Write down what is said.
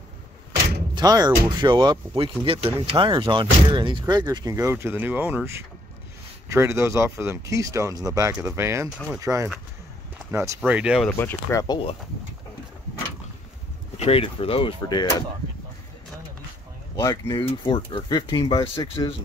Tire will show up. We can get the new tires on here, and these Cragars can go to the new owners. Traded those off for them Keystones in the back of the van. I'm gonna try and not spray Dad with a bunch of crapola. I traded for those for Dad. Like new 4 or 15 by 6s.